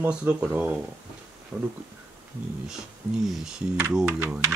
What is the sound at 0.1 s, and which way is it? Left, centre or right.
Speech, centre.